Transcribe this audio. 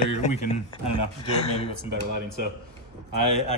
We can, I don't know, do it maybe with some better lighting. So I